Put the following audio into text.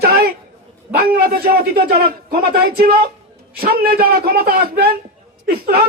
চাই বাংলাদেশে অতীতে যারা ক্ষমতায় ছিল, সামনে যারা ক্ষমতা আসবেন, ইসলাম।